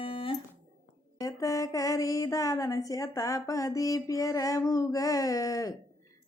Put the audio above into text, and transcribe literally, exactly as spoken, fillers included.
शेतकरी दादान शेतापदी पेर मुग.